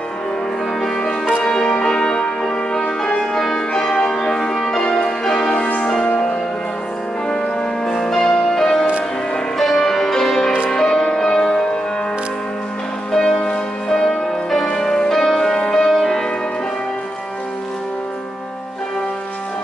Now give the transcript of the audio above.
(no speech)